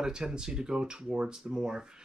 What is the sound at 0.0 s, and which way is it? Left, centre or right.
Speech, centre.